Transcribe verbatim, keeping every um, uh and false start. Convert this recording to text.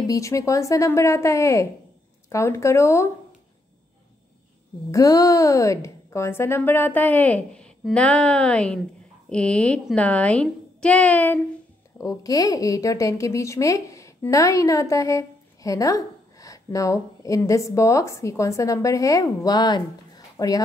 बीच में कौन सा नंबर आता है? काउंट करो। गुड, कौन सा नंबर आता है? Nine. Eight, nine, ten. Okay, eight और टेन के बीच में नाइन आता है, है ना? Now in this box ये कौन सा नंबर है? वन। और यहाँ।